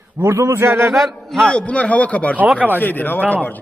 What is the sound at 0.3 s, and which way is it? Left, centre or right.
Speech, right.